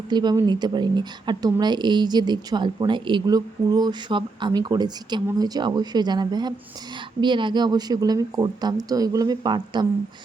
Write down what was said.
Clip আমি নিতে পারিনি। আর তোমরা এই যে দেখছো আলপনা, এগুলো পুরো সব আমি করেছি। কেমন হয়েছে অবশ্যই জানাবে। হ্যাঁ, বিয়ের আগে অবশ্যই এগুলো আমি করতাম, তো এগুলো আমি পারতাম।